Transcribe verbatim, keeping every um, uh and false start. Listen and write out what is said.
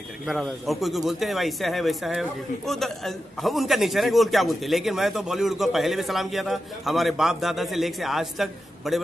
बराबर। और कोई कोई बोलते हैं भाई ऐसा है वैसा है, वो तो, हम उनका नेचर है, वो क्या बोलते हैं। लेकिन मैं तो बॉलीवुड को पहले भी सलाम किया था, हमारे बाप दादा से लेकर से आज तक बड़े।